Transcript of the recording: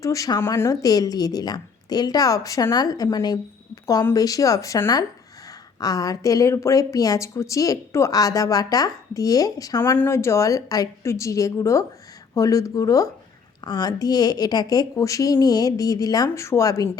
একটু সামান্য তেল দিয়ে দিলাম। তেলটা অপশানাল, মানে কম বেশি অপশানাল। আর তেলের উপরে পেঁয়াজ কুচি, একটু আদা বাটা দিয়ে সামান্য জল আর একটু জিরে গুঁড়ো, হলুদ গুঁড়ো দিয়ে এটাকে কষিয়ে নিয়ে দিয়ে দিলাম সোয়াবিনটা।